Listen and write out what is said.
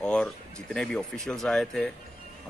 और जितने भी ऑफिशियल्स आए थे।